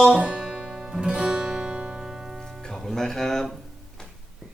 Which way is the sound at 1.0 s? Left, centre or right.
Centre.